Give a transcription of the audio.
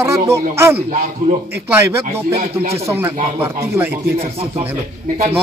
Arat do-an eklai vet do pen itum chesong nang party ke la APHLC atum helo.